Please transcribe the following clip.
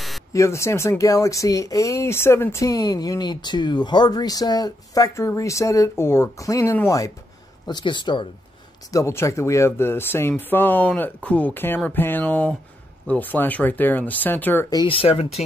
You have the Samsung Galaxy A17. You need to hard reset, factory reset it, or clean and wipe. Let's get started. Let's double check that we have the same phone, cool camera panel, little flash right there in the center, A17.